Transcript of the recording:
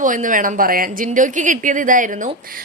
എന്ന് വേണം പറയാൻ. ജിന്റോയ്ക്ക് കിട്ടിയത് ഇതായിരുന്നു.